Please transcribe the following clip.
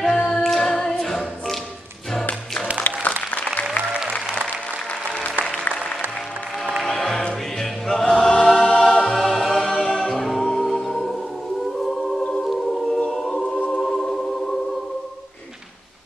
Merry and bright.